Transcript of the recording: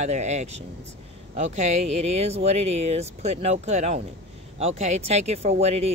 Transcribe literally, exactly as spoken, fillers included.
Their actions. Okay, it is what it is. Put no cut on it. Okay, take it for what it is.